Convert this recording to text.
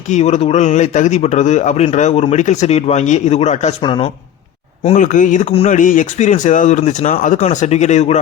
இவரது உடல்நிலை தகுதி பெற்றது அப்படின்ற ஒரு மெடிக்கல் சர்டிஃபிகேட் வாங்கி இது கூட அட்டாச் பண்ணணும். உங்களுக்கு இதுக்கு முன்னாடி எக்ஸ்பீரியன்ஸ் ஏதாவது இருந்துச்சுன்னா அதுக்கான சர்டிஃபிகேட் இது கூட.